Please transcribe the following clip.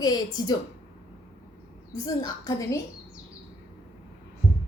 지존. 무슨 아카데미?